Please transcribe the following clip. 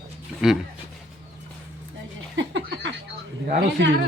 হুম। আরো সিঁড়ি।